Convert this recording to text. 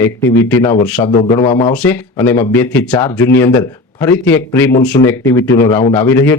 એક્ટિવિટીના વરસાદો ગણવામાં આવશે અને એમાં 2થી 4 જૂનની અંદર ફરીથી એક પ્રી મોન્સૂન એક્ટિવિટીનો રાઉન્ડ આવી રહ્યો.